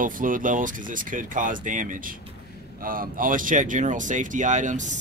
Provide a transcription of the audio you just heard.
Fluid levels, because this could cause damage. Always check general safety items.